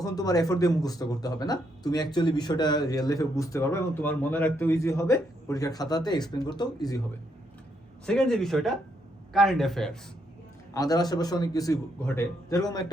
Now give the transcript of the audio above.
তখন তোমার এফোর্ট দিয়ে মুখস্থ করতে হবে না, তুমি অ্যাকচুয়ালি বিষয়টা রিয়েল লাইফে বুঝতে পারবে এবং তোমার মনে রাখতেও ইজি হবে, পরীক্ষার খাতাতে এক্সপ্লেন করতেও ইজি হবে। সেকেন্ড যে বিষয়টা, কারেন্ট অ্যাফেয়ার্স। আমাদের আশেপাশে অনেক কিছুই ঘটে, যেরকম একটা।